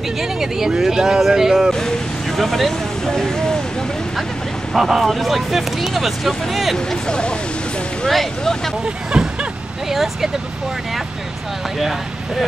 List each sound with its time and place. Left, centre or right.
0.2 s speech: centre
1.7 s speech: centre
4.7 s speech: centre
7.1 s speech: centre
8.1 s speech: centre
9.1 s speech: centre